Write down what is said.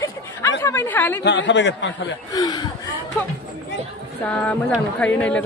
आं थाबायनो हायालै। थाबायगोन आं थाबाया। जा मोजां नुखायो नै।